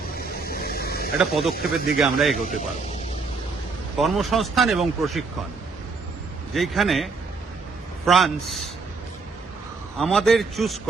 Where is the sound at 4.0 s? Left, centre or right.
Centre.